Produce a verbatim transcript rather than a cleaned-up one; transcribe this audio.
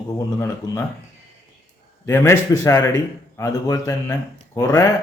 കൊണ്ട് നടക്കുന്ന രമേഷ് പിഷാരടി, അതുപോലെ തന്നെ കുറേ.